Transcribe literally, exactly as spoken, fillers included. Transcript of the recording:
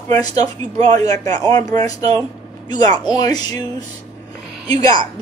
Brand stuff you brought. You got that orange brand stuff. You got orange juice. You got.